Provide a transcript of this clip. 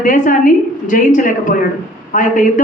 దేశాన్ని జయించలేకపోయాడు. ఆ యొక్క యుద్ధ.